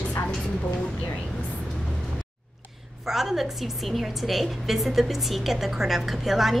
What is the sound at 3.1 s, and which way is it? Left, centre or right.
A woman's voice, centre.